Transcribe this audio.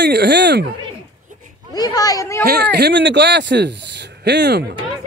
Him. Levi in the orange. Him in the glasses. Him.